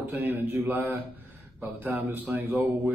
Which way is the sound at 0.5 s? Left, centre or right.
Right.